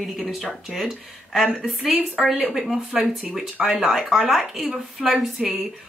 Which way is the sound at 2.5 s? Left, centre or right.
Centre.